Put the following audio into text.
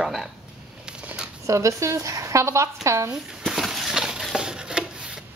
On that. So this is how the box comes.